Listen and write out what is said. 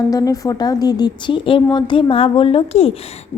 চন্দনের ফোঁটাও দিয়ে দিচ্ছি। এর মধ্যে মা বলল কি,